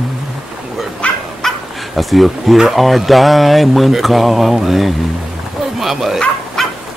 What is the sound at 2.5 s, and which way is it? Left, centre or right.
Speech, centre.